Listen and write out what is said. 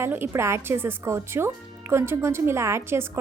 ఇప్పుడు యాడ్ చేసేసుకోవచ్చు. కొంచెం కొంచెం ఇలా యాడ్ చేసుకో.